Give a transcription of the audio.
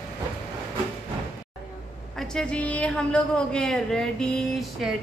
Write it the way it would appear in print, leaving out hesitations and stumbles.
अच्छा जी, हम लोग हो गए रेडी।